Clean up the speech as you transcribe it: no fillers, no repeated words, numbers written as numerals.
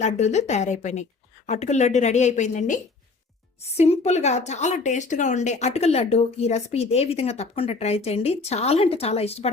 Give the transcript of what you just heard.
లడ్డూలు తయారైపోయినాయి. అటుకుల లడ్డు రెడీ అయిపోయిందండి. సింపుల్గా చాలా టేస్ట్గా ఉండే అటుకుల లడ్డు. ఈ రెసిపీ ఇదే విధంగా తప్పకుండా ట్రై చేయండి. చాలా అంటే చాలా ఇష్టపడతారు.